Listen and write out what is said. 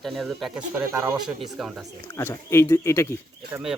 এটা নিয়ে যদি প্যাকেজ করে তার অবশ্যই ডিসকাউন্ট আছে। আচ্ছা, এটা কি? এটা মেয়ে।